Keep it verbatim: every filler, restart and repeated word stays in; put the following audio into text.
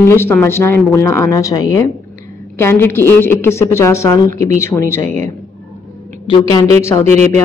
English समझना and बोलना आना चाहिए। कैंडिडेट की एज इक्कीस से पचास साल के बीच होनी चाहिए। जो कैंडिडेट सऊदी अरेबिया।